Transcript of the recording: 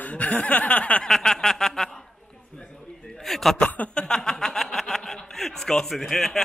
勝った。使わせね。